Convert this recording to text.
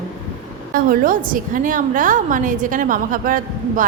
হলো যেখানে আমরা মানে যেখানে বামাক্ষ্যাপার।